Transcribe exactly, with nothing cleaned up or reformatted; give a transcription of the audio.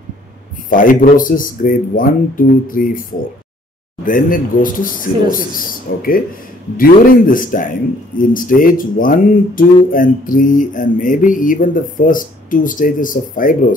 Fibrosis grade one, two, three, four. Then it goes to cirrhosis. Okay. During this time, in stage one, two and three, and maybe even the first two stages of fibrosis,